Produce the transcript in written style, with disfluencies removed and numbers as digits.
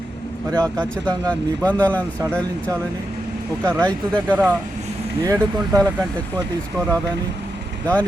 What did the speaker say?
మరి ఆ ఖచ్చితంగా నిబంధనలను సడలించాలని, ఒక రైతు దగ్గర 7 కుంటాల కంటే ఎక్కువ తీసుకోరాదని, దాని.